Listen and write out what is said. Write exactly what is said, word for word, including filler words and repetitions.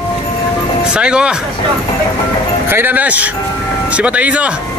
最後は階段ダッシュ。柴田いいぞ。